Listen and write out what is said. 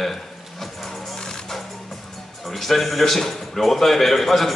자, 우리 기자님들 역시 우리 온다의 매력에 빠져들.